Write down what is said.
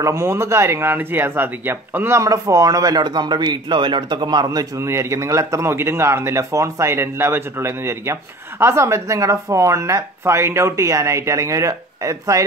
മൂന്ന് കാര്യങ്ങളാണ് ചെയ്യാൻ സാധിക്കുക. ഒന്ന്, നമ്മുടെ ഫോൺ വല്ലയിടത്തും നമ്മുടെ വീട്ടിലോ വല്ലയിടത്തൊക്കെ മറന്നു വെച്ചു എന്ന് വിചാരിക്കാം. നിങ്ങൾ എത്ര നോക്കിയിട്ടും കാണുന്നില്ല, ഫോൺ സൈലന്റിലാണ് വെച്ചിട്ടുള്ളതെന്ന് വിചാരിക്കാം. ആ സമയത്ത് നിങ്ങളുടെ ഫോണിനെ ഫൈൻഡ് ഔട്ട് ചെയ്യാനായിട്ട് അല്ലെങ്കിൽ ഒരു